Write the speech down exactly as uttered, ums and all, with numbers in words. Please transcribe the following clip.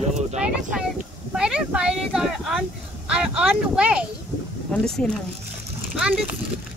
Firefighters, firefighters are on are on the way. On the scene, huh? On the.